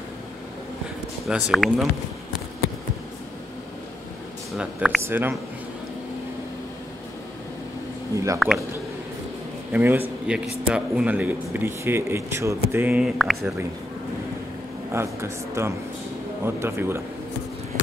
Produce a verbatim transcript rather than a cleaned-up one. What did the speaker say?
La segunda, la tercera y la cuarta. Y amigos, y aquí está un alebrije hecho de aserrín. Acá está otra figura.